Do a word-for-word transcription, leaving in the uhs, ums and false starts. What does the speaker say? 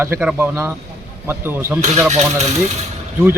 ಶಾಸಕರ ಭವನ ಮತ್ತು ಸಂಸದರ ಭವನದಲ್ಲಿ ಜೂಜ.